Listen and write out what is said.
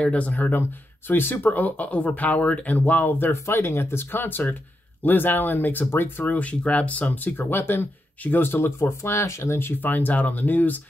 Doesn't hurt him. So he's super overpowered, and while they're fighting at this concert, Liz Allan makes a breakthrough. She grabs some secret weapon. She goes to look for Flash, and then she finds out on the news